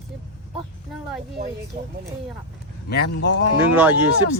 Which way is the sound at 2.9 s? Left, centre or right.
Left.